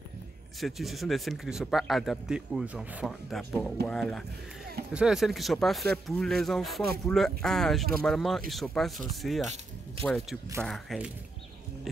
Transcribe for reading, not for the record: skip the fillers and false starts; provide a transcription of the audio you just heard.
Ce sont des scènes qui ne sont pas adaptées aux enfants d'abord, voilà. Ce sont des scènes qui ne sont pas faites pour les enfants, pour leur âge. Normalement, ils ne sont pas censés voir des trucs pareils.